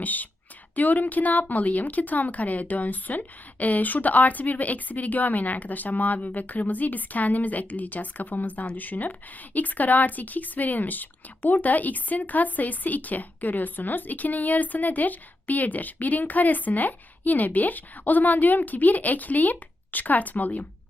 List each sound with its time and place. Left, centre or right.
0.0 s a woman's voice: left